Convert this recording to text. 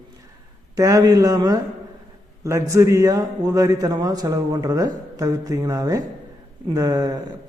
தேவையில்லாமல் லக்ஸரியாக ஊதாரித்தனமாக செலவு பண்ணுறதை தவிர்த்தீங்கனாவே இந்த.